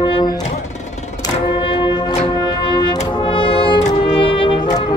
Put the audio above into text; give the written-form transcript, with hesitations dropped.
(no speech)